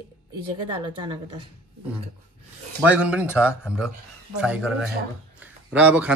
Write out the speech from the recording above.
हिजोकै दाल हो, चनाको दाल। बैगुन पनि छ हाम्रो फ्राई गरेर राखेको। र अब खाना।